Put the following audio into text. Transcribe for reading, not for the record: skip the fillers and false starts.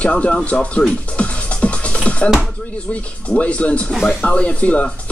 Countdown Top 3. And number 3 this week, Wasteland by Aly and Fila.